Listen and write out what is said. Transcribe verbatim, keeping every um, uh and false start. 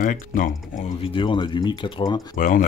Non, en vidéo, on a du mille quatre-vingts. Voilà, on a